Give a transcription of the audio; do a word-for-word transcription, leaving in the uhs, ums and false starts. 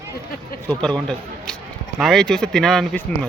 సూపర్గా ఉంటుంది. నాకై చూస్తే తినాలనిపిస్తుంది మరి.